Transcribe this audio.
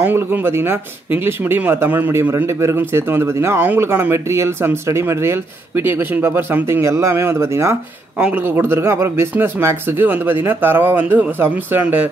அவங்களுக்கும் பார்த்தீங்கன்னா English medium, Tamil medium ரெண்டு பேருக்கும் சேர்த்து வந்து பார்த்தீங்கன்னா அவங்களுக்கான material, some study material, PTA question paper, something எல்லாமே வந்து பார்த்தீங்கன்னா அவங்களுக்கு கொடுத்துருக்கோம். அப்புறம் பிஸ்னஸ் மேக்ஸுக்கு வந்து பார்த்தீங்கன்னா தரவாக வந்து சம்ஸ் அண்ட்.